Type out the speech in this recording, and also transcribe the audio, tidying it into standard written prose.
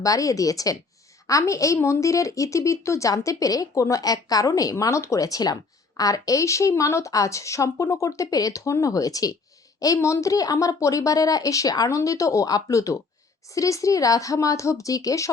বাড়িয়ে দিয়েছেন। আমি এই মন্দিরের ইতিবৃত্ত জানতে পেরে কোনো এক কারণে মানত করেছিলাম, আর এই সেই মানত আজ সম্পূর্ণ করতে পেরে ধন্য হয়েছি। এই মন্দিরে আমার পরিবারেরা এসে আনন্দিত ও আপ্লুত। শ্রী শ্রী রাধা মাধবজিকে।